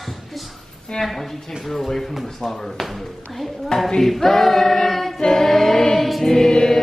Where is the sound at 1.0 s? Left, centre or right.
Centre.